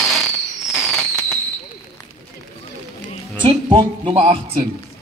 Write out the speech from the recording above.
Zündpunkt Nummer 18.